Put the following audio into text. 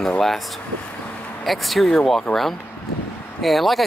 The last exterior walk around. And like I